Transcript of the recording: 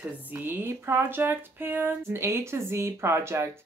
To Z project pan. It's an A to Z project.